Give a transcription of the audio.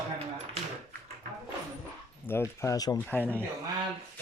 เดี๋ยวพาชมภายใน เดี๋ยวมา